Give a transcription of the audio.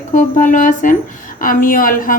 খুব ভালো আছেন। আমিও।